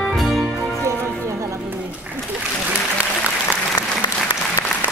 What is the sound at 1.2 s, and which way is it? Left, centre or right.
Music, right.